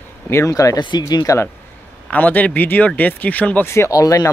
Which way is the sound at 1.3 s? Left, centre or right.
Left.